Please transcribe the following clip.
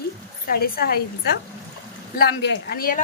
6.5 inch लांबी आहे आणि याला.